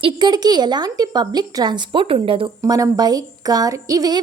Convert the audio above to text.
ఇక్కడికి ఎలాంటి public transport ఉండదు. మనం బైక్, కార్ ఇవే.